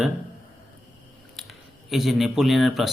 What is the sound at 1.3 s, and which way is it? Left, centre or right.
Speech, centre.